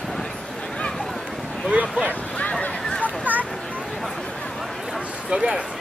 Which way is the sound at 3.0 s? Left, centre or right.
Right.